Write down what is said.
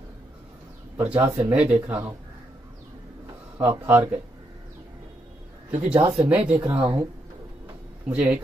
पर जहां से मैं देख रहा हूं आप हार गए, क्योंकि जहां से मैं देख रहा हूं मुझे एक।